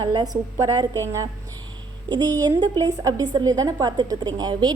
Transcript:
நல்லா சூப்பராக இருக்கேங்க. இது எந்த பிளேஸ் அப்படி சொல்லி தானே பார்த்துட்ருக்குறீங்க.